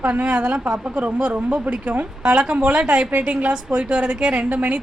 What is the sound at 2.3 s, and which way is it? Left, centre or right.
A woman's voice, right.